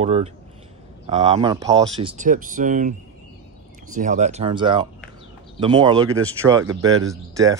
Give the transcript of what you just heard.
Ordered. I'm gonna polish these tips soon, see how that turns out. The more I look at this truck, the bed is definitely